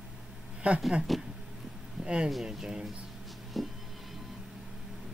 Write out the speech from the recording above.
And your dreams.